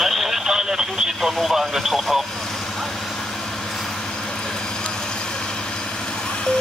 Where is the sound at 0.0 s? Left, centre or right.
Centre.